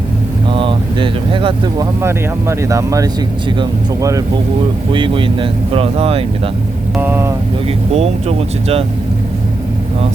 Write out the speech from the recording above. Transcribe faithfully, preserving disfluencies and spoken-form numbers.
어, 이제 좀 해가 뜨고 한 마리 한 마리 난 마리씩 지금 조과를 보고 보이고 있는 그런 상황입니다. 아, 여기 고흥 쪽은 진짜 어,